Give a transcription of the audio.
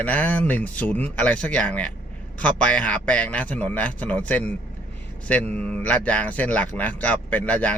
นะ10อะไรสักอย่างเนี่ย เข้าไปหาแปลงนะถนนนะถนนเส้นลาดยางเส้นหลักนะก็เป็นลาดยาง